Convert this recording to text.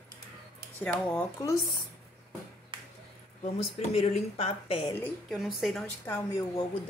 Tirar o óculos. Vamos primeiro limpar a pele, que eu não sei de onde tá o meu algodão.